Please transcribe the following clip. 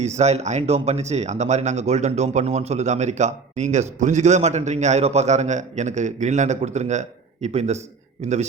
Israel iron டோம் பண்ணிச்சு, அந்த மாதிரி நாங்கள் கோல்டன் டோம் பண்ணுவோம்னு சொல்லுது அமெரிக்கா. நீங்கள் புரிஞ்சிக்கவே மாட்டேன்றீங்க ஐரோப்பாக்காரங்க. எனக்கு கிரீன்லாண்டை கொடுத்துருங்க. இப்போ இந்த இந்த